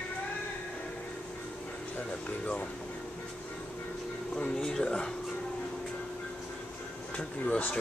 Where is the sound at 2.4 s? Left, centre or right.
Left.